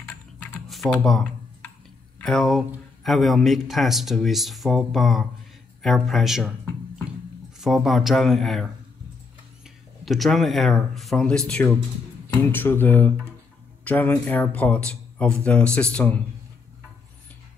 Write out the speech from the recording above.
4 bar. I will make test with 4 bar air pressure, 4 bar driving air. The driving air from this tube into the driving air port of the system.